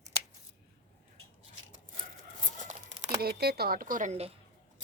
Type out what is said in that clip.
ఇదైతే తోటకూర అండి.